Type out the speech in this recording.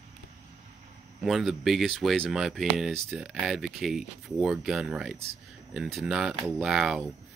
One of the biggest ways, in my opinion, is to advocate for gun rights and to not allow